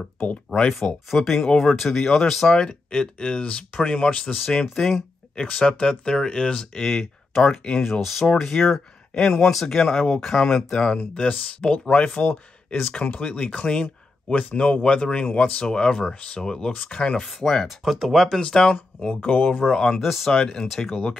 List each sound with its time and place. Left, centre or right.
0.5 s speech: centre
2.5 s speech: centre
4.7 s speech: centre
5.3 s speech: centre
6.8 s speech: centre
11.9 s speech: left
16.7 s speech: left
17.2 s speech: centre
18.4 s speech: centre
19.6 s speech: centre
20.0 s speech: centre
20.3 s speech: centre